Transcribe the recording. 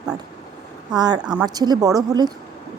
আর আমার ছেলে বড় হলে।